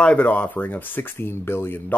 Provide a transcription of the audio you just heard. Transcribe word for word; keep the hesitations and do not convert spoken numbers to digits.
Private offering of sixteen billion dollars.